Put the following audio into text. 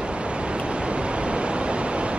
(no speech)